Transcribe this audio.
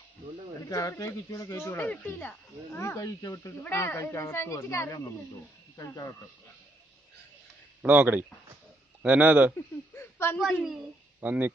കൈക്കകത്തേക്ക് ഇച്ചിരി കയറ്റി വിടാം. ഈ കൈ ചവിട്ടിട്ട് ആ കൈക്കകത്ത് വരുന്ന അങ്ങ് പിടിച്ചോ. ഈ കൈക്കകത്ത്. ഇവിടെ നോക്കടി, അതെന്നാ ഇത്? പന്നി. പന്നി.